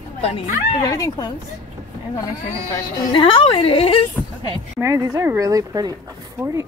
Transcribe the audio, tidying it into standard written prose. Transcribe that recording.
Funny. Is everything closed? I just want to make sure it's closed. Now it is. Okay. Mary, these are really pretty. 40.